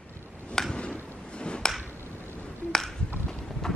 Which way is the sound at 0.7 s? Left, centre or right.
Left.